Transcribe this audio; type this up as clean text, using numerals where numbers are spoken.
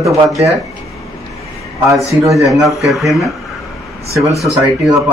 Upadhyay आज Sheroes hangout cafe में civil society of